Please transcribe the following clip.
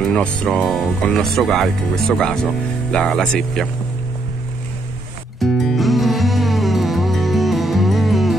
Il nostro kayak, in questo caso la seppia.